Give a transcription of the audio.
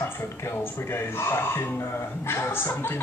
Trafford Girls Brigade back in 17.